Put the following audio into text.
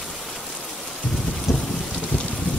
(no speech)